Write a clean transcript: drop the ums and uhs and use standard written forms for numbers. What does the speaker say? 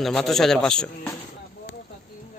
মাত্র 6500।